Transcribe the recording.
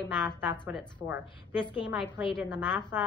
Math, that's what it's for. This game I played in the MathLab.